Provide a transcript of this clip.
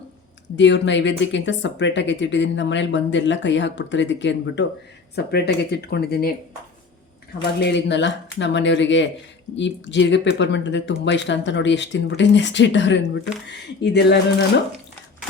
ದೇವ್ರ ನೈವೇದ್ಯಕ್ಕೆ ಅಂತ ಸಪ್ರೇಟಾಗಿ ಎತ್ತಿಟ್ಟಿದ್ದೀನಿ. ನಮ್ಮ ಮನೇಲಿ ಬಂದೆಲ್ಲ ಕೈ ಹಾಕ್ಬಿಡ್ತಾರೆ ಇದಕ್ಕೆ ಅಂದ್ಬಿಟ್ಟು ಸಪ್ರೇಟಾಗಿ ಎತ್ತಿಟ್ಕೊಂಡಿದ್ದೀನಿ. ಆವಾಗಲೇ ಹೇಳಿದ್ನಲ್ಲ, ನಮ್ಮ ಮನೆಯವರಿಗೆ ಈ ಜೀರಿಗೆ ಪೆಪರ್ಮೆಂಟ್ ಅಂದರೆ ತುಂಬ ಇಷ್ಟ ಅಂತ. ನೋಡಿ ಎಷ್ಟು ತಿಂದ್ಬಿಟ್ಟಿದ್ದೀನಿ, ಎಷ್ಟು ಇಟ್ಟವ್ರೆ ಅಂದ್ಬಿಟ್ಟು. ಇದೆಲ್ಲನೂ ನಾನು.